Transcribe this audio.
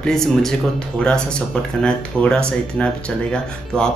Please मुझे को थोड़ा सा सपोर्ट करना है, थोड़ा सा इतना भी चलेगा तो आप।